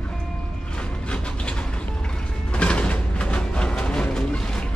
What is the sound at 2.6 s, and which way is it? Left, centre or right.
Music, left.